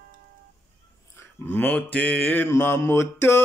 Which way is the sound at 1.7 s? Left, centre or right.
Left.